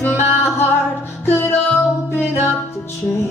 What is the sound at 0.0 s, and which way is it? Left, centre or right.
Music, left.